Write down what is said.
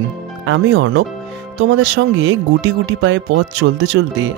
আমি অর্ণব, তোমাদের সঙ্গে গুটি গুটি পায়ে পথ চলতে চলতে।